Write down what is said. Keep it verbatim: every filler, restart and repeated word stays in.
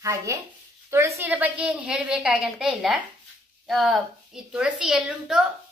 ಹಾಗೆ ತುಳಸಿಯ ಬಗ್ಗೆ ಏನು ಹೇಳಬೇಕಾಗಂತ ಇಲ್ಲ. ಈ ತುಳಸಿ ಎಲ್ಲುಂಟೋ.